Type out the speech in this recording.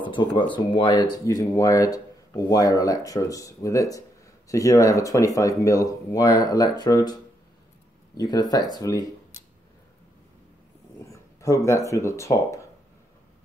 We'll talk about some using wired or wire electrodes with it. So here I have a 25mm wire electrode. You can effectively poke that through the top.